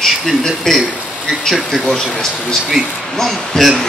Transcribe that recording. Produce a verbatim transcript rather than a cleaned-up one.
Quindi è bene che certe cose restino scritte, non per